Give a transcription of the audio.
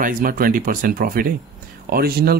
प्राइसमा 20% प्रफिट है। ओरिजिनल।